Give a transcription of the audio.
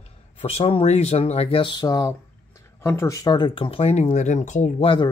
For some reason, I guess Hunter started complaining that in cold weather